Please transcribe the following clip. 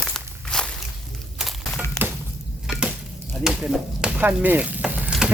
อันนี้เป็นพันเมฆ